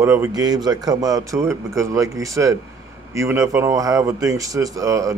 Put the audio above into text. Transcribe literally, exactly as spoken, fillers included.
Whatever games that come out to it, because like you said, even if I don't have a thing system, uh, a